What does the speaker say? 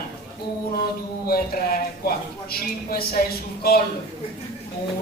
1, 2, 3, 4, 5, 6 sul collo. 1,